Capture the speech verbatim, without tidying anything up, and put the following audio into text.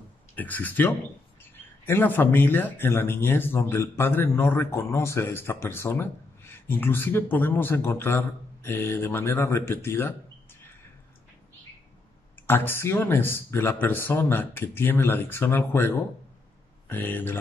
Existió. En la familia, en la niñez, donde el padre no reconoce a esta persona, inclusive podemos encontrar eh, de manera repetida acciones de la persona que tiene la adicción al juego, eh, de la